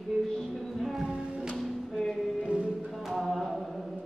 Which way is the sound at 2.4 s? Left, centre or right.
Right.